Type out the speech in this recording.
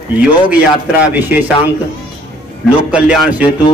योग यात्रा विशेषांक, लोक कल्याण सेतु।